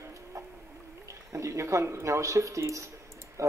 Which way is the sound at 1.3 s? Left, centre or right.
Right.